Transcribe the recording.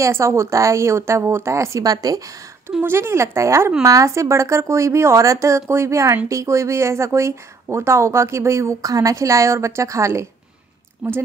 ऐसा होता है, ये होता है, वो होता है, ऐसी बातें। तो मुझे नहीं लगता यार माँ से बढ़कर कोई भी औरत, कोई भी आंटी, कोई भी ऐसा कोई होता होगा कि भाई वो खाना खिलाए और बच्चा खा ले। मुझे।